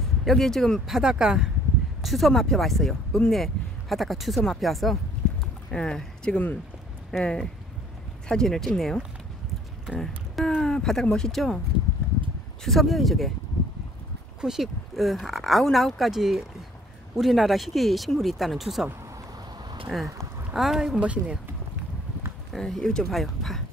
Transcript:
여기 지금 바닷가 주섬 앞에 왔어요. 읍내 바닷가 주섬 앞에 와서 지금 사진을 찍네요. 아, 바다가 멋있죠? 주섬이에요, 저게. 99가지 우리나라 희귀 식물이 있다는 주섬. 아이고 멋있네요. 이거 좀 봐요.